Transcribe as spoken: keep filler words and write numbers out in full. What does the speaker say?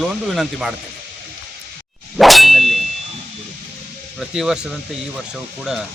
ಒಂದು ವಿನಂತಿ ಮಾಡ್ತೇನೆ. ನಾಡಿನಲ್ಲಿ ಪ್ರತಿ ವರ್ಷದಂತೆ ಈ ವರ್ಷವೂ ಕೂಡ.